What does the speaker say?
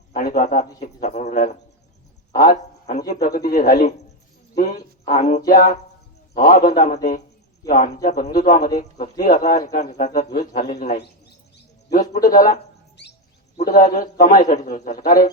आणि तो आता आपली शेती सांभाळून राहिला. आज आमची प्रगती जी झाली ती आमच्या भावाबंधामध्ये किंवा आमच्या बंधुत्वामध्ये कधी असा एकामेकाचा द्वेष झालेला नाही. द्वेष कुठे झाला? कुठे झाला द्वेष? कमाईसाठी द्वेष झाला. का रे?